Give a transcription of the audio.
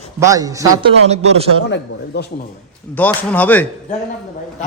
ভাই, সারটা অনেক বড় সার। অনেক বড়, 10 মণ হবে। 10 মণ হবে? দেখেন আপনি ভাই।